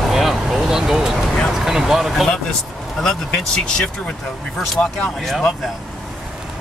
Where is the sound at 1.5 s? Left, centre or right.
Centre.